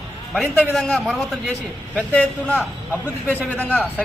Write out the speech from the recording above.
మరింత విధంగా మరమ్మతులు చేసి పెద్ద ఎత్తున అభివృద్ధి చేసే విధంగా.